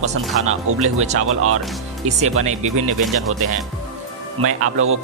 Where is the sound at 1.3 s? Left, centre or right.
Right.